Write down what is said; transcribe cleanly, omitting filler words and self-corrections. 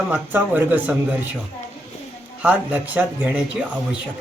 मागचा वर्ग संघर्ष हा लक्षात घेण्याची आवश्यकता.